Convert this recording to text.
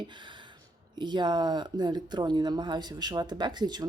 Я на електроні намагаюся вишивати backstitch.